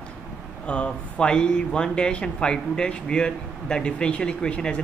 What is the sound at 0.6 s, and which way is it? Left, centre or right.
Speech, centre.